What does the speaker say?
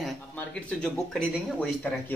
आप मार्केट से जो बुक खरीदेंगे वो इस तरह की।